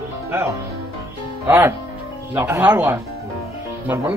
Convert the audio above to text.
Thấy không? Rồi, lọc hết rồi. Mình vẫn.